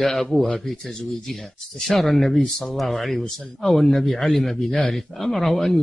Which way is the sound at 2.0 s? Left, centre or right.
Centre.